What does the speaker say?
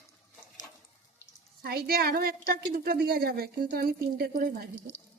সাইডে আরও একটা কি দুটো দেওয়া যাবে, কিন্তু আমি তিনটে করে ভাজবো।